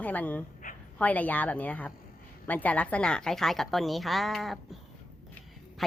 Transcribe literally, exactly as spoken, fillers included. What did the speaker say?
ให้มัน ห้อยระยะแบบนี้นะครับ มันจะลักษณะคล้ายๆกับต้นนี้ครับ